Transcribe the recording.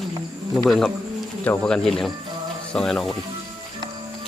มาเบิ่งครับ เจ้าพากันเฮ็ดหยังสองไอ้น้องเพิ่น